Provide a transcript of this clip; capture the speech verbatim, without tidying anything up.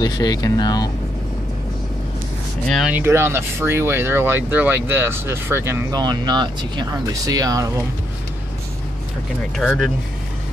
Shaking now. Yeah, when you go down the freeway, they're like they're like this, just freaking going nuts. You can't hardly see out of them. Freaking retarded.